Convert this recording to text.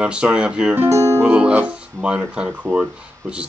I'm starting up here with a little F minor kind of chord, which is